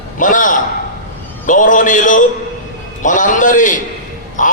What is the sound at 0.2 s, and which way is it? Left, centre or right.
A man's voice, left.